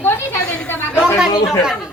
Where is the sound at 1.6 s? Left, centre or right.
Centre.